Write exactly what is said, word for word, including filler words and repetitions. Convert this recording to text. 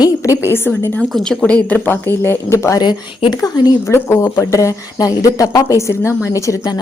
நீ இப்படி பேசுவேன்னு நான் கொஞ்சம் கூட எதிர்பார்க்க இல்லை. இங்க பாரு, எதுக்காக நீ இவ்வளோ கோவப்படுற? நான் இது தப்பா பேசியிருந்தா மன்னிச்சிருந்தானா.